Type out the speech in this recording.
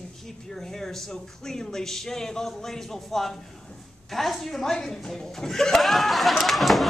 Keep your hair so cleanly shaved, all the ladies will flock past you to my giving table.